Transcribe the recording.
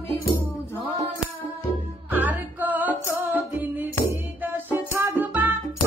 বুঝো না। আর কতদিন বিদেশে থাকবা?